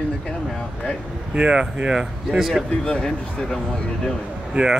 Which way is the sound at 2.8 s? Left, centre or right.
Centre.